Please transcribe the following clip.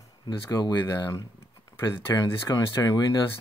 Let's go with predetermined. This current starting Windows.